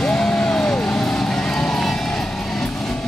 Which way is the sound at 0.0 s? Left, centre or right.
Centre.